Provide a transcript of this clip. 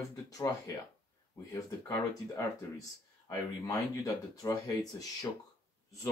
The trachea, we have the carotid arteries. I remind you that the trachea is a shock zone.